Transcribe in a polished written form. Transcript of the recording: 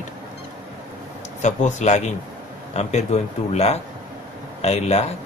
Suppose lagging, ampere going to lag, I lag.